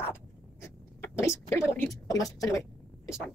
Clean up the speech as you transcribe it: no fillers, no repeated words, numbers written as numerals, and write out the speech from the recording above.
The lace, very enjoyable to use, but we must send it away. It's time.